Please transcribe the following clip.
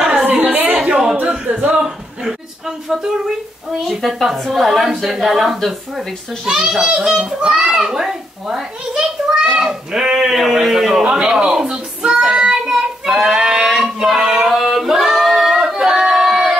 C'est vrai qu'ils ont toutes, eux autres. Peux-tu prendre une photo, Louis? Oui. J'ai fait partir la lampe de feu avec ça chez Desjardins. Ah ouais? Ouais. Les étoiles! Hey! Ah, mais oui, nous autres aussi. Bonne fête, maman!